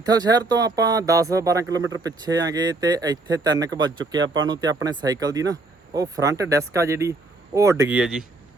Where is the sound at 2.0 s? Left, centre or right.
Centre.